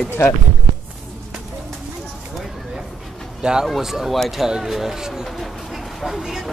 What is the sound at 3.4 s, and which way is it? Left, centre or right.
Speech, centre.